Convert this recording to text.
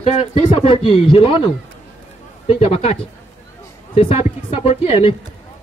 Tem sabor de jiló, não? Tem de abacate? Você sabe que sabor que é, né?